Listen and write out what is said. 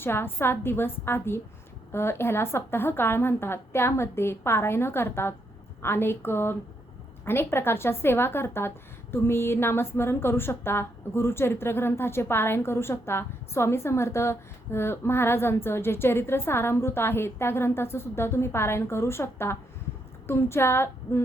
7 दिवस आधी ह्याला सप्ताह काळ म्हणतात. त्यामध्ये पारायणं करतात, अनेक अनेक प्रकारच्या सेवा करतात. तुम्ही नामस्मरण करू शकता, गुरुचरित्र ग्रंथाचे पारायण करू शकता, स्वामी समर्थ महाराजांचं जे चरित्र सारामृत आहे त्या ग्रंथाचं सुद्धा तुम्ही पारायण करू शकता. तुमच्या